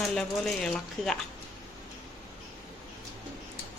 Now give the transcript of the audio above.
നല്ലപോലെ ഇളക്കുക.